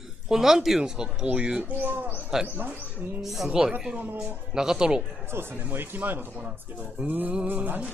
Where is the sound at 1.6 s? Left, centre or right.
Right.